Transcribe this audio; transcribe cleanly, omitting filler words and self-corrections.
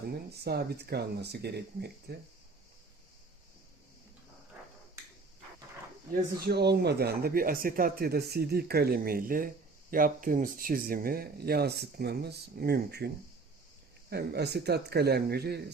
Sabit kalması gerekmekte. Yazıcı olmadan da bir asetat ya da CD kalemiyle yaptığımız çizimi yansıtmamız mümkün. Hem asetat kalemleri